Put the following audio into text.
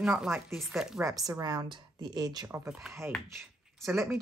Not like this that wraps around the edge of a page. So let me